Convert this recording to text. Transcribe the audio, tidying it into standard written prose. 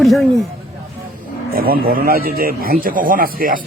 এখন ঘটনা হয়েছে যে ভাঙছে কখন আজকে?